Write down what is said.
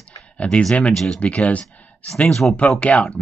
at these images because things will poke out.